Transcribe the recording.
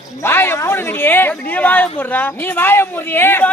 வாய மூடுங்கடி. நீ வாய மூடுறா. நீ வாய மூடி.